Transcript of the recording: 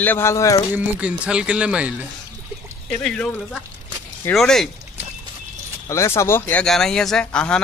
ভাল হয় আৰু। ই মোক ইনচাল্ট কেলে মাৰিলে? এইটো হিৰ' বোলে চা। হিৰ' দেই। আপোনালোকে চাব, ইয়াৰ গান আহি আছে, আহা।